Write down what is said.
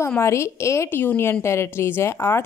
हमारी 8 union territories है, 8।